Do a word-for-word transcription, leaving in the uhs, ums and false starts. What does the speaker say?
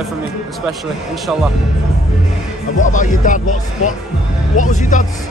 For me, especially, inshallah. And what about your dad? What's, what, what was your dad's